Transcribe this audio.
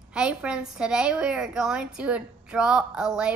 Hey friends, today we are going to draw a